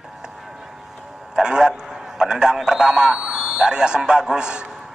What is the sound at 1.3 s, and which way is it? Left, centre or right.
A man's voice, centre.